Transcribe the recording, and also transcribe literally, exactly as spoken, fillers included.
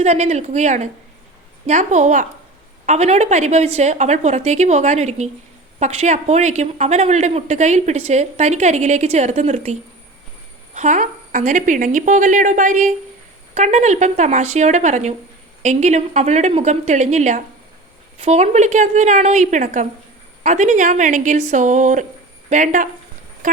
തന്നെ നിൽക്കുകയാണ്. ഞാൻ പോവാ. അവനോട് പരിഭവിച്ച് അവൾ പുറത്തേക്ക് പോകാനൊരുങ്ങി. പക്ഷേ അപ്പോഴേക്കും അവൻ അവളുടെ മുട്ടുകൈയിൽ പിടിച്ച് തനിക്കരികിലേക്ക് ചേർത്ത് നിർത്തി. ഹാ, അങ്ങനെ പിണങ്ങിപ്പോകല്ലേടോ ഭാര്യയെ, കണ്ണൻ അല്പം തമാശയോടെ പറഞ്ഞു. എങ്കിലും അവളുടെ മുഖം തെളിഞ്ഞില്ല. ഫോൺ വിളിക്കാത്തതിനാണോ ഈ പിണക്കം? അതിന് ഞാൻ വേണമെങ്കിൽ സോറി. വേണ്ട.